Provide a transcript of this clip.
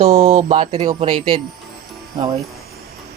To battery operated. Okay.